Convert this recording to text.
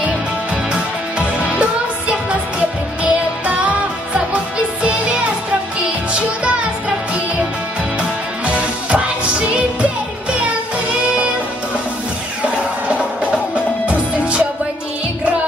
Но всех нас непременно зовут веселье островки, чудо-островки. Большие перемены. Пусть учеба не игра.